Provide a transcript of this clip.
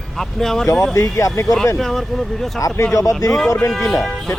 আপনি আমার জবাবদিহি কি আপনি করবেন? আপনি আমার কোনো ভিডিও আপনি জবাবদিহি করবেন কি না? সেটা।